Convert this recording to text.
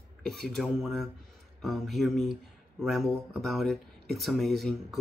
If you don't want to hear me ramble about it, it's amazing.